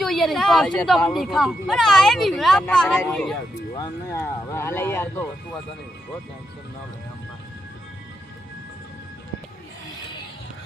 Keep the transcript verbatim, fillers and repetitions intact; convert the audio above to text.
જોઈએ રે તો આવશે તો આપણને દેખાવ. પણ આ એ બીવડા પાહા. યાર, બીવાન નહીં આ હવે. ચાલે યાર તો. કશું વાંધો નહીં, ઊંઘો, ટેન્શન ના લો.